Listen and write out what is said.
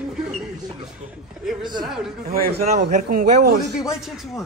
Güey, es una mujer con huevos. White chicks.